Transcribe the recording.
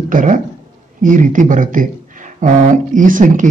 ಉತ್ತರ ಈ ರೀತಿ ಬರುತ್ತೆ. ಈ ಸಂಖ್ಯೆ.